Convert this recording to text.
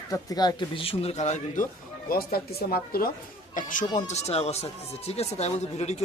একটার থেকে আরেকটা বেশি সুন্দর কালার কিন্তু। গজ থাকতেছে মাত্র 150 টাকা গজ থাকতেছে, ঠিক আছে? তাই বলতে ভিডিওটি।